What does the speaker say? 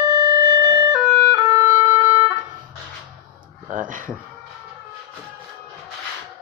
Đấy.